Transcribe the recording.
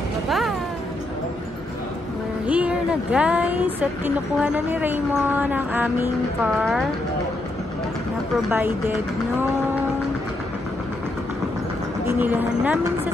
Bye-bye! We're here na, guys, at kinukuha na ni Raymond ang aming car na provided nung binilihan namin sa